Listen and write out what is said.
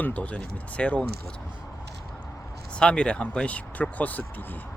도전입니다. 새로운 도전. 3일에 한 번씩 풀코스 뛰기.